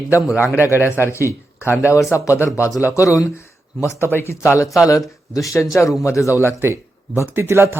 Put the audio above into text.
एकदम रांगड्या गड्यासारखी खांद्यावरचा पदर बाजूला करून मस्तपैकी चालत चालत दुष्यंतच्या रूममध्ये जाऊ लागते. भक्ती तिला.